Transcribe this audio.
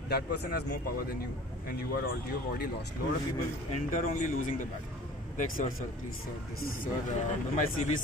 That person has more power than you, and you have already lost. A lot of people enter only losing the battle. Like, sir, sir, please, sir, this, sir, my CV.